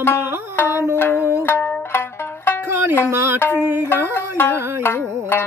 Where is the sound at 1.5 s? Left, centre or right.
Left.